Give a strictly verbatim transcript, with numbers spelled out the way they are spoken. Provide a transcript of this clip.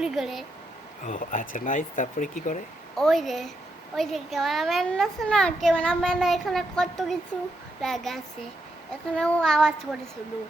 করে। ও আচ্ছা, নাইস। তারপরে কি করে? ওই যে ওই যে ক্যামেরাম্যান আছে না, ক্যামেরাম্যান এখানে কত কিছু লাগাছে, এখানেও আওয়াজ করে শুধু।